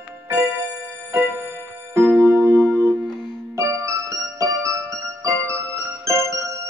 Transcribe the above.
(no speech)